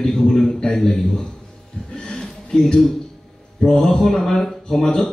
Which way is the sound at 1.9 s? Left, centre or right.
Centre.